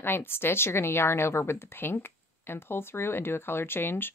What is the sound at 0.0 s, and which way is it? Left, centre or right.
Speech, left.